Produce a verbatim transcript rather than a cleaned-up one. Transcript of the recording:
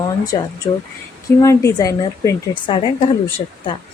Georgette किंवा designer printed साड्या घालू शकता.